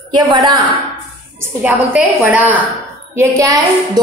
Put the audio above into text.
ये वड़ा, इसको क्या बोलते हैं? वड़ा। ये क्या है?